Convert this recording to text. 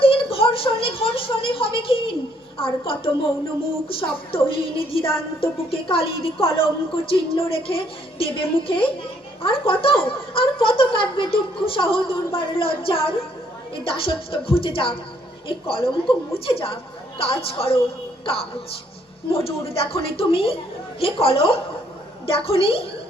ঘর্ষণে ঘর্ষণে হবে ক্ষীণ? আর কত মৌন মুখ শব্দহীন ধীরান্ত বুকে কালির কলঙ্ক চিহ্ন রেখে দেবে মুখে? আর কত, আর কত কাটবে দুঃখ সহ দুর্বার লজ্জার? এ দাসত্ব ঘুচে যাক, এ কলঙ্ক মুছে যাক। কাজ করো, কাজ। মজুর দেখনি তুমি হে কলম, দেখনি?